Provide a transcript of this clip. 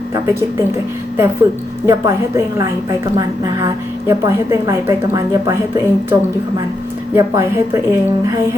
กลับไปคิดถึงตัวเองแต่ฝึกอย่าปล่อยให้ตัวเองไหลไปกับมันนะคะ อย่าปล่อยให้ตัวเองไหลไปกับมัน อย่าปล่อยให้ตัวเองจมอยู่กับมัน อย่าปล่อยให้ตัวเองให้